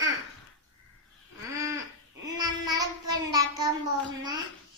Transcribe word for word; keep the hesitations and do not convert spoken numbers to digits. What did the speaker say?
ആ, നമ്മളിപ്പോ ഉണ്ടാക്കാൻ പോകുന്ന.